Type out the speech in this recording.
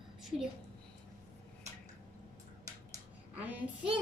Şuraya. Hamsi.